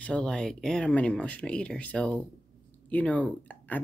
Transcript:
So like, and I'm an emotional eater. So, you know, I